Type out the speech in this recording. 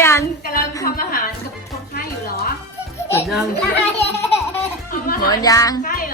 ยัง กำลังทำอาหารกับคนไข้อยู่เหรอ เสร็จยัง หมดยัง ไข้.